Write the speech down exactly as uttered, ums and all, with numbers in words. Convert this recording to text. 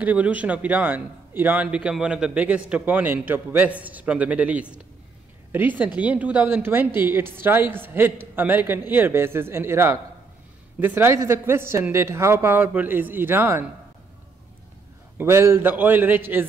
Revolution of Iran, Iran became one of the biggest opponent of West from the Middle East. Recently, in two thousand twenty, its strikes hit American air bases in Iraq. This raises a question that how powerful is Iran? Well, the oil-rich is